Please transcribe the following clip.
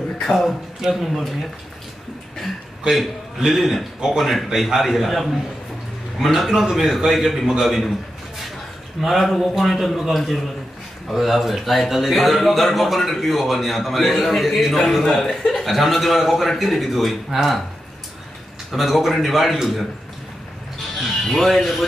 ખાઓ. એક નંબર છે. કઈ લીલી ને કોકોનટ કઈ હારી હેલા. એક નંબર. મને નક્કી નહોતું મેં કઈ કેટલી મગાવીને. મારા તો કોકોનટ જ મગાવવાની જરૂર હતી. હવે આપણે ટ્રાય કરી લઈએ. દર કોકોનટ પીવો હોય ત્યાં તમારે એક દી નો પીવો તો. આ જામનગર વાળા કોકોનટ કેટલી પીધું હોય? હા. તમે તો કોકોનટ ની વાડિયું છે. હોય એટલે.